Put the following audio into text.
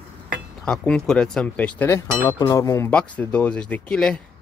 Acum curățăm peștele. Am luat până la urmă un bax de 20 de kg.